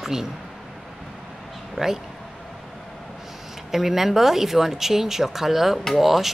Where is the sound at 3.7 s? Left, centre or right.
Centre.